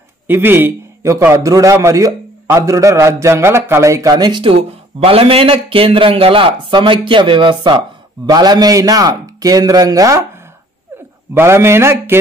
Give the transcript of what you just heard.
ఇవి యొక్క దృఢ మరియు అదృఢ రాజ్యాంగాల కలయిక. నెక్స్ట్ బలమైన కేంద్రం గల సమైక్య వ్యవస్థ. బలమైన కేంద్రం.